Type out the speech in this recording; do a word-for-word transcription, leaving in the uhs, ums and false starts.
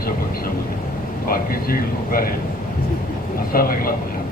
पक्षामध्ये बाकीचे लोक आहेत, असा लागला.